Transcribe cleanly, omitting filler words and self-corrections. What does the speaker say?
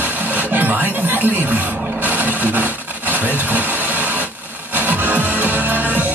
Mein Leben. Welt.